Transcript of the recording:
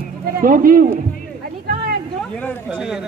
क्योंकि।